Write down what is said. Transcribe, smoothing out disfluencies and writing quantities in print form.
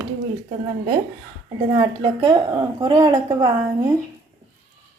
വിൽക്കുന്നുണ്ട്. എന്റെ നാട്ടിലൊക്കെ കുറേ ആളൊക്കെ വാങ്ങി.